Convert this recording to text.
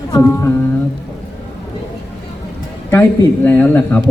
สวัสดีครับ ใกล้ปิดแล้วแหละครับ。